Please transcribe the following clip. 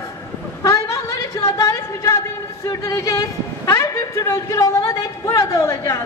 Hayvanlar için adalet mücadelemizi sürdüreceğiz. Her bir tür özgür olana dek burada olacağız.